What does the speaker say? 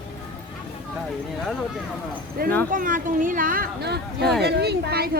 ใช่อยู่นี่แล้วรถยังเข้ามา เดี๋ยวลุงก็มาตรงนี้ละ ใช่ จะวิ่งไปเถอะ